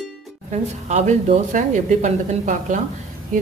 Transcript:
Friends, அவல் தோசை எப்படி பண்ணுறதுன்னு பார்க்கலாம்.